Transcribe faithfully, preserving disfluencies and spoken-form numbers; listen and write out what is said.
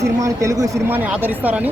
సినిమాని, తెలుగు సినిమాని ఆదరిస్తారని.